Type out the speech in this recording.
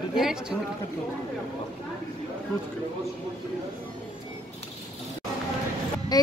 Here is.